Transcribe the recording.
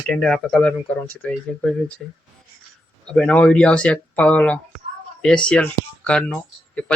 Tender આપણે કલરનું કરવાનું છે, તો એ કર્યું છે. હવે નવો વિડીયો આવશે એક સ્પેશિયલ ઘરનો. એ.